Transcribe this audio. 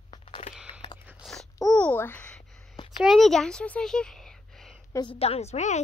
Ooh, is there any dinosaurs out here? There's a dinosaur.